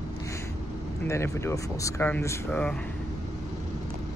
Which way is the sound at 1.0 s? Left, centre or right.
Centre.